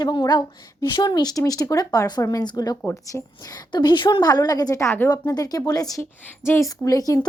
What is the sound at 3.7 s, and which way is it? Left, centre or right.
A woman's voice, left.